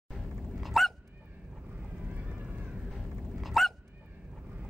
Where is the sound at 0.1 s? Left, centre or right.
Centre.